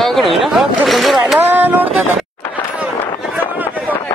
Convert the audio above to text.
अवघड होईल ना. राहिला.